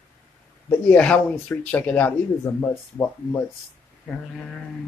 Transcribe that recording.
But yeah, Halloween Street, check it out. It is a must.